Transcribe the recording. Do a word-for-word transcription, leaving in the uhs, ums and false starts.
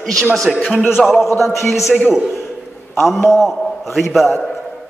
Ichmasak, kunduzi aloqadan tiyilsak-u, ammo g'iybat,